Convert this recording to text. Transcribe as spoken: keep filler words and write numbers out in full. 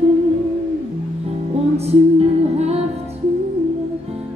Want to have to love.